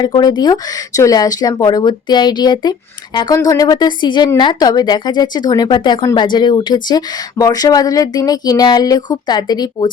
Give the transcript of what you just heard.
করে দিও। চলে আসলাম পরবর্তী আইডিয়াতে। এখন ধনেপাতার সিজন না, তবে দেখা যাচ্ছে ধনেপাতা এখন বাজারে উঠেছে। বর্ষা বাদলের দিনে কিনে আনলে খুব তাড়াতাড়ি পচে।